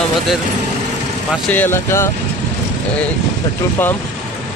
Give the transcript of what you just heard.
আমাদের পাশে এলাকা, এই পেট্রোল পাম্প।